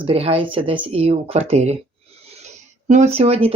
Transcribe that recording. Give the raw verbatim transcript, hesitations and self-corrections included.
Зберігається десь і у квартирі. Ну, от сьогодні.